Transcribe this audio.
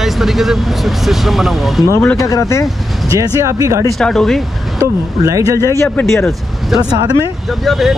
इस तरीके से सिस्टम बना हुआ। नॉर्मल क्या कराते हैं, जैसे आपकी गाड़ी स्टार्ट होगी तो लाइट जल जाएगी आपके DRS, plus साथ में जब भी आप